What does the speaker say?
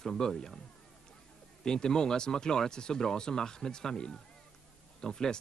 Från början. Det är inte många som har klarat sig så bra som Ahmeds familj. De flesta.